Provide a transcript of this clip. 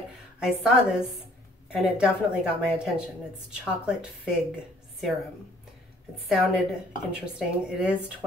I saw this and it definitely got my attention. It's chocolate fig serum. It sounded interesting. It is